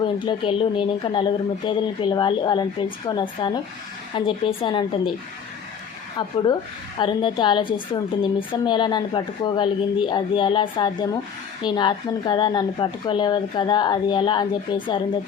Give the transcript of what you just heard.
ఇంట్లోకి వెళ్ళు, నేను ఇంకా నలుగురు ముత్తైదులను పిలవాలి, వాళ్ళని పిలుచుకొని వస్తాను అని చెప్పేసి అని అంటుంది. అప్పుడు అరుంధతి ఆలోచిస్తూ ఉంటుంది, మిస్సమ్మ ఎలా నన్ను పట్టుకోగలిగింది, అది ఎలా సాధ్యము, నేను ఆత్మను కదా, నన్ను పట్టుకోలేవు కదా, అది ఎలా అని చెప్పేసి అరుంధతి.